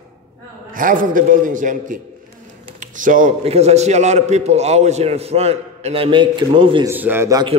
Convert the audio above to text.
Half of the building's empty. So, because I see a lot of people always here in front, and I make movies, documentaries.